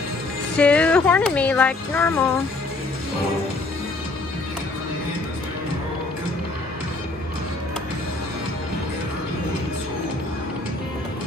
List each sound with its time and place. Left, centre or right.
0.6 s speech: centre